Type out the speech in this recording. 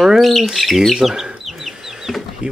He